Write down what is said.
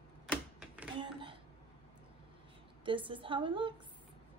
And this is how it looks.